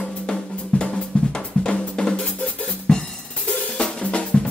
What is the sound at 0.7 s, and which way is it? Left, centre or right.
Drum, left.